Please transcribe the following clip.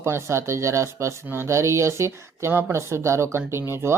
પણ 7,000 આસપાસ નોંધાઈ રહ્યા છે. તેમાં પણ સુધારો કન્ટિન્યુ જોવા.